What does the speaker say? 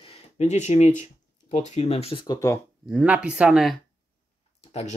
Będziecie mieć pod filmem wszystko to napisane. Także.